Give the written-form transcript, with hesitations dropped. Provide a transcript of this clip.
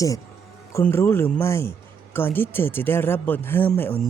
7. คุณรู้หรือไม่ ก่อนที่เธอจะได้รับบทเฮอร์ไมโอ